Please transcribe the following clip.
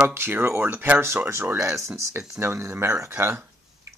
Here, or the Parasaur Zord as it's known in America.